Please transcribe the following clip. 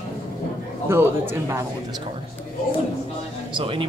No, that's in battle with this card. So any.